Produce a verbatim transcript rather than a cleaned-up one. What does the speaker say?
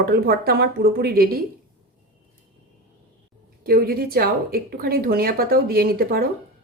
পটল ভর্তা আমার পুরোপুরি রেডি। কেউ যদি চাও একটুখানি ধনিয়া পাতাও দিয়ে নিতে পারো।